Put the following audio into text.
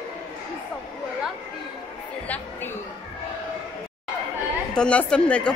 Do następnego.